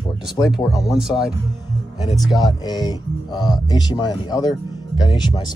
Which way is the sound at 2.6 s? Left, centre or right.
Centre.